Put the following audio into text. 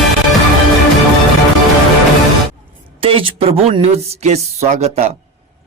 ತೇಜ್ ಪ್ರಭು ನ್ಯೂಸ್ಗೆ ಸ್ವಾಗತ.